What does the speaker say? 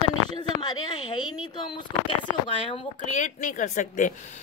Conditions हमारे यहाँ है ही नहीं तो हम उसको कैसे उगाएं, हम वो क्रिएट नहीं कर सकते।